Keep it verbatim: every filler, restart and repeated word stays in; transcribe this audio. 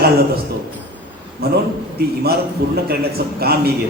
घालत असतो. म्हणून ती इमारत पूर्ण करण्याचं काम मी घेतो.